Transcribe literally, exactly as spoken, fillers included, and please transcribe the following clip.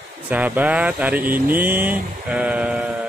Sahabat, hari ini eh,